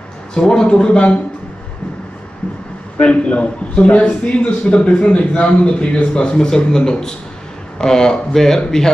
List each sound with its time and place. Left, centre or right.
0.3 s a man's voice: centre
3.0 s a man's voice: left; by 8.9 s centre